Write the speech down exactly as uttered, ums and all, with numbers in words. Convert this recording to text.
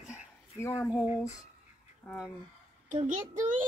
The armholes. Um, Go get the